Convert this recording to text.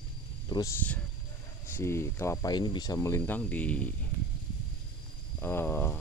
Terus si kelapa ini bisa melintang di